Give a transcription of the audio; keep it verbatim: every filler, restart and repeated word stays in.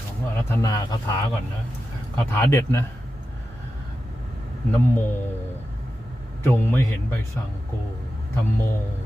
ลองอาราธนาคาถาก่อนนะคาถาเด็ดนะ นะโม จงไม่เห็นใบสั่งโกธัมโม